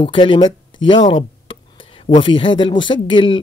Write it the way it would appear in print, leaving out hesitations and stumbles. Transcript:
كلمة يا رب. وفي هذا المسجل.